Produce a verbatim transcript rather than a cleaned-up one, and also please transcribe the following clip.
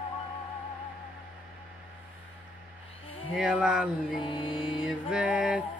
Hela livet.